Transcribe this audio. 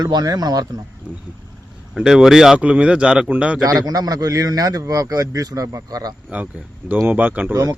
బాగుందని మనం వాడుతున్నాం. అంటే వరి ఆకుల మీద జారకుండా. జారకుండా మనకు నీళ్ళు ఉన్నా అది పీల్చుకుంటాం కర్ర. ఓకే, దోమ బాగా కంట్రోల్. దోమ.